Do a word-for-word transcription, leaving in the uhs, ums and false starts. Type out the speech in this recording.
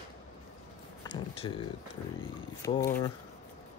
One, two, three, four.